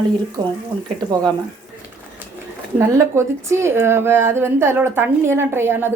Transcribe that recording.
இருக்கும், ஒன்று கெட்டு போகாமல். நல்லா கொதித்து அது வந்து அதில் உள்ள தண்ணியெல்லாம் ட்ரை ஆனதுக்கு.